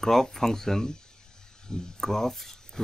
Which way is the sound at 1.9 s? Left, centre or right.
Centre.